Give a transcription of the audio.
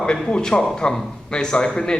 เป็นผู้ชอบธรรมในสายพระเนตร